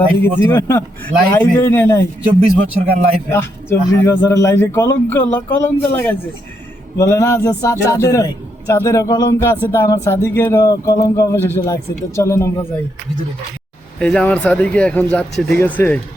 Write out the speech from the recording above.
জীবন লাইফেই নেয় নাই। 24 বছরকার লাইফে। 24 বছরের লাইফে কলঙ্ক কলঙ্ক লাগাইছে। বলে না যে চাঁদেরও কলঙ্ক আছে, তা আমার সাদিকেরও কলঙ্ক অবশেষে লাগছে। তো চলেন আমরা যাই। ভিতরে। এই যে আমার সাদিকে এখন যাচ্ছে, ঠিক আছে।